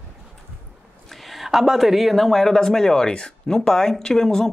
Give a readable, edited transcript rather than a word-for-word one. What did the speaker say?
A bateria não era das melhores. No Pi, tivemos uma